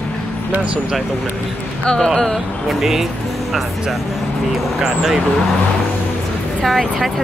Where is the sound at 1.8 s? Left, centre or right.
Centre.